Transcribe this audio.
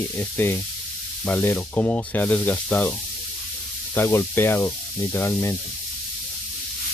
Este valero, cómo se ha desgastado. Está golpeado literalmente.